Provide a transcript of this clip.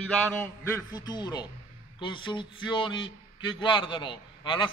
Milano nel futuro, con soluzioni che guardano alla